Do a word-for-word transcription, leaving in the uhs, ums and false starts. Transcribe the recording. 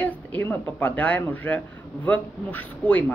И мы попадаем уже в мужской.